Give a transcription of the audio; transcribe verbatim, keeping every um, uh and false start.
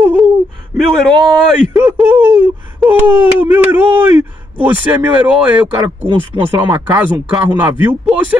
Meu herói! Oh, meu herói! Você é meu herói! Aí o cara constrói uma casa, um carro, um navio. Pô, você